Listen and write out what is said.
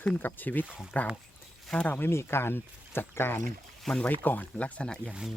ขึ้นกับชีวิตของเรา ถ้าเราไม่มีการจัดการมันไว้ก่อนลักษณะอย่างนี้